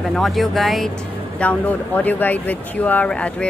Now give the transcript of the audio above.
An audio guide, download audio guide with QR at